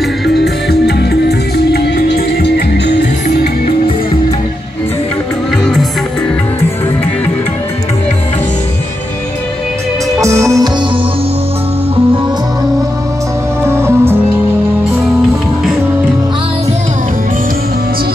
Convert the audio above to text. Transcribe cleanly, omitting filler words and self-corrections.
(no speech)